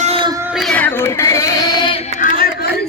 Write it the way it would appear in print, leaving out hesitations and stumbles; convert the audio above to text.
പ്രിയ കൂട്ടരെ. അവൾ.